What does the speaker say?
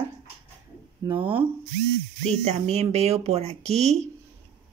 ¿No? Y también veo por aquí.